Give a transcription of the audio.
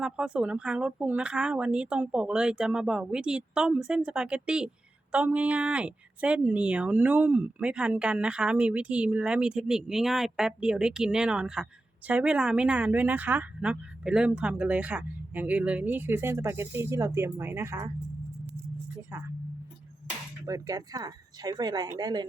รับเข้าสู่น้ำค้างรสปรุงนะคะ วันนี้ตรงปกเลยจะมาบอกวิธีต้มเส้นสปาเกตตี้ต้มง่ายๆ เส้นเหนียวนุ่มไม่พันกันนะคะ มีวิธีและมีเทคนิคง่ายๆ แป๊บเดียวได้กินแน่นอนค่ะ ใช้เวลาไม่นานด้วยนะคะเนาะไปเริ่มทำกันเลยค่ะ อย่างอื่นเลยนี่คือเส้นสปาเกตตี้ที่เราเตรียมไว้นะคะ นี่ค่ะ เปิดแก๊สค่ะ ใช้ไฟแรงได้เลย